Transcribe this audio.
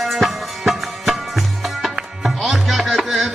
और क्या कहते हैं?